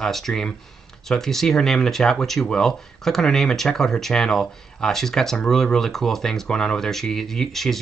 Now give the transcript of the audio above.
stream. So if you see her name in the chat, which you will, click on her name and check out her channel. She's got some really, really cool things going on over there. She's